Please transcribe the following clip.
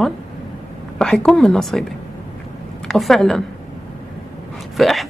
راح يكون من نصيبي. وفعلا في إحدى.